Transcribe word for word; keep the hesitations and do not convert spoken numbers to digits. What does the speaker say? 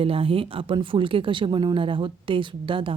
आहे. आपण फुलके कसे बनवणार आहोत ते सुद्धा दाखव.